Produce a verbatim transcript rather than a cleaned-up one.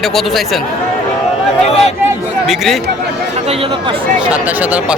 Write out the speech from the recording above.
এটা কত চাইছেন? বিক্রি সাতাশ হাজার।